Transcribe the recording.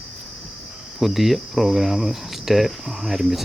പുതിയ programme stay ആരംഭിച്ചത്.